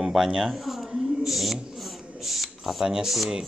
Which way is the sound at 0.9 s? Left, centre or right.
Centre.